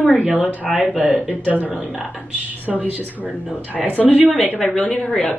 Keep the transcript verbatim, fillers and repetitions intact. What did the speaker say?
Wear a yellow tie, but it doesn't really match. So he's just gonna wear no tie. I still need to do my makeup. I really need to hurry up.